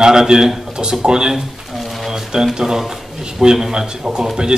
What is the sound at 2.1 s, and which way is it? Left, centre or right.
Speech, centre.